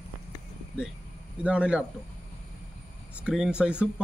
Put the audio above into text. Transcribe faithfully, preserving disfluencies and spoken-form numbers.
ദേ ഇതാണ് laptop. Screen size.